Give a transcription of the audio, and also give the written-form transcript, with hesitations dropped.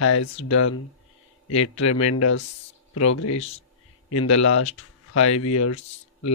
Has done a tremendous progress in the last 5 years.